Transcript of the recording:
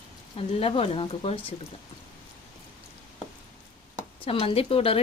നല്ല പോലെ നമുക്ക് കുഴച്ചെടുക്കാം. ചമ്മന്തി ഇപ്പോൾ ഇവിടെ.